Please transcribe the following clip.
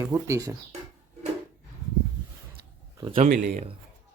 હુતી છે, તો જમી લઈએ હવે.